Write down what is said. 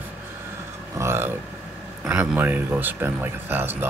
I don't have money to go spend like $1,000.